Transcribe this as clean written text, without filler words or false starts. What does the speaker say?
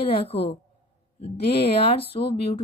দেখো। They are so beautiful.